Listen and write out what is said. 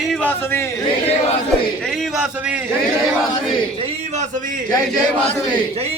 Vasavi, జై వాసవి, జై వాసవి, జై జై వాసవి, జై.